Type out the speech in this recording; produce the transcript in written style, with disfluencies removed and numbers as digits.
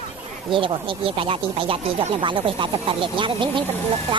ये देखो एक ये प्रजाति पाई जाती है जो अपने बालों को इस टाइप से कर लेती है। यहाँ पे भिन्न भिन्न।